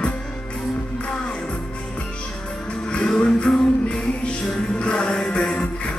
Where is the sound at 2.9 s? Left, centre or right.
Centre.